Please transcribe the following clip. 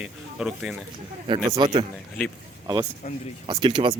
Рутини. Як вас звати? Неприємної. Гліб. А вас? Андрій. А скільки вас?